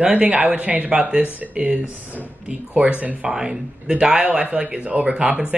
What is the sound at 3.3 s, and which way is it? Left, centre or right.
Speech, centre.